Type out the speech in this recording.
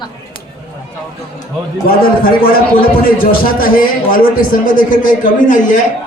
बादल खारीकवाडा पूर्णपणे जोशात आहे. वालवटी संघ देखील काही कमी नाही आहे.